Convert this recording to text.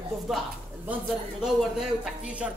الضفدعه، المنظر المدور ده وتحتيه شرط.